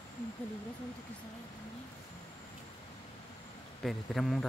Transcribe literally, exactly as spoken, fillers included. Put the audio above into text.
Muy peligroso ahorita que se vaya también. Pero esperemos un